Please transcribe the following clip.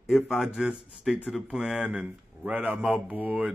If I just stick to the plan and write out my board.